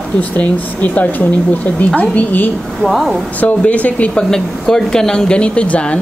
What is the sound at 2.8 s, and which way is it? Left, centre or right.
Speech, centre.